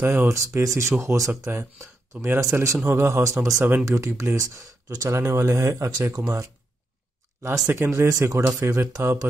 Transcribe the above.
है और space issue हो सकता है। तो मेरा सिलेक्शन होगा horse number 7 beauty Blaze, जो चलाने वाले हैं Akshay Kumar. Last second race ये घोड़ा फेवरेट था, पर